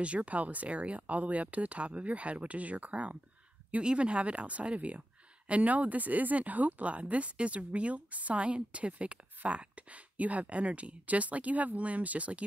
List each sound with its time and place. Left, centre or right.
0.0 s speech: right